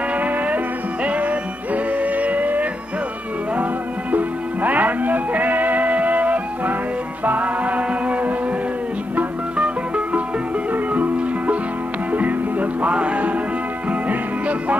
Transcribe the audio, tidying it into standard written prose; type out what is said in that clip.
And the capsized by in the pine, in the